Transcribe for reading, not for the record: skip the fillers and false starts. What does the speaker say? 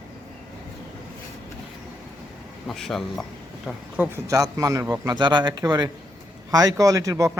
মাশাআল্লাহ, এটা খুব জাতমানের বকনা। যারা একেবারে হাই কোয়ালিটির বকনা।